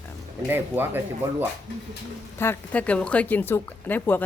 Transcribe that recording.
มันได้ผัวก็สิบ่ลวก ถ้าเกิดว่าเคยกินสุกได้ผัว